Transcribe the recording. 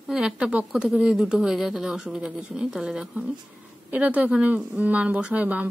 মানে একটা পক্ষ থেকে যদি দুটো হয়ে যায় তাহলে অসুবিধা কিছু নেই। তাহলে দেখো আমি এটা তো এখানে মান বসায় বাম।